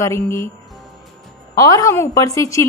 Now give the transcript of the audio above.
करेंगे। और हम ऊपर से चिली।